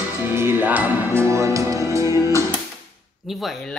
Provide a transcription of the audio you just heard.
Chỉ làm buồn thêm. Như vậy là.